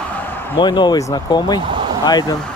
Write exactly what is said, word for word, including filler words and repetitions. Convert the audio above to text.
Мой новый знакомый Айден.